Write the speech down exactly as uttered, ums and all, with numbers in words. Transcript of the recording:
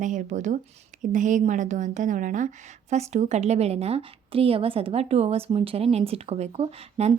ಹೇಳ್ಬೋದು. ಇದನ್ನ ಹೇಗೆ ಮಾಡೋದು ಅಂತ ನೋಡೋಣ. ಫಸ್ಟು ಕಡಲೆಬೇಳೆನ ತ್ರೀ ಅವರ್ಸ್ ಅಥವಾ ಟೂ ಅವರ್ಸ್ ಮುಂಚೆನೇ ನೆನೆಸಿಟ್ಕೋಬೇಕು. ನಂತರ.